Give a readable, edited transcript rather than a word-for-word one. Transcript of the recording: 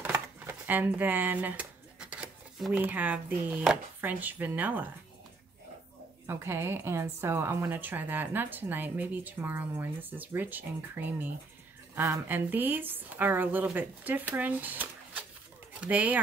And then we have the French vanilla. Okay, and so I want to try that. Not tonight, maybe tomorrow morning. This is rich and creamy. And these are a little bit different. They